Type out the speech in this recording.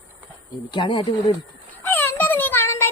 എനിക്കാണ് ഏറ്റവും കൂടുതൽ. എന്റത് നീ കാണണ്ട.